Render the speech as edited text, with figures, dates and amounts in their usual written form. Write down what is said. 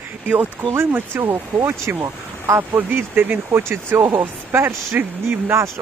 І от коли ми цього хочемо, а повірте, він хоче цього з перших днів нашого.